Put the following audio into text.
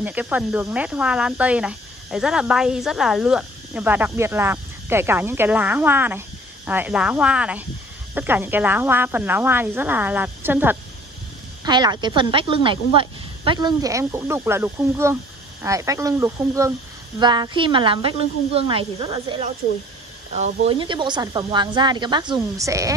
Những cái phần đường nét hoa lan tây này, đấy, rất là bay, rất là lượn. Và đặc biệt là kể cả những cái lá hoa này, đấy, lá hoa này, tất cả những cái lá hoa, phần lá hoa thì rất là chân thật. Hay là cái phần vách lưng này cũng vậy. Vách lưng thì em cũng đục là đục khung gương. Đấy, vách lưng đục khung gương. Và khi mà làm vách lưng khung gương này thì rất là dễ lau chùi. Với những cái bộ sản phẩm hoàng gia thì các bác dùng sẽ